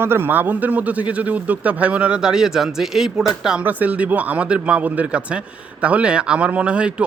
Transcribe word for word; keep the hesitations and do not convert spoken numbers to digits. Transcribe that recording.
আমাদের মা বোনদের মধ্যে থেকে যদি উদ্যোক্তা ভাই বোনেরা দাঁড়িয়ে যান যে এই প্রোডাক্টটা আমরা সেল দিব আমাদের মা বোনদের কাছে, তাহলে আমার মনে হয় একটু।